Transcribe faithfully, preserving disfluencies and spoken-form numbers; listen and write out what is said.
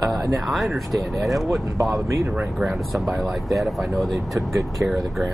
Uh, now, I understand that. It wouldn't bother me to rent ground to somebody like that if I know they took good care of the ground.